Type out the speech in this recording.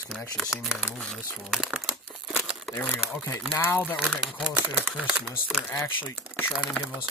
You can actually see me remove this one. There we go. Okay, now that we're getting closer to Christmas, they're actually trying to give us